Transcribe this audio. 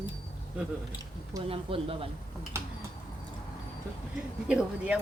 พวกน้ำก้นบ่บัด อยู่ผู้เดียว